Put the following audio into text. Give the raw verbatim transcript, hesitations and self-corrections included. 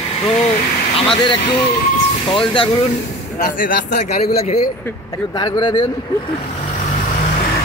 তো আমাদের একটু সহযোগিতা করুন, রাস্তার গাড়িগুলোকে একটু দাঁড় করে দিন।